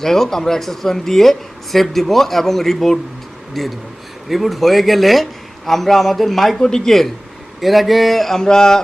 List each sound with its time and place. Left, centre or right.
0.0 s a man's voice: centre
6.6 s a man's voice: centre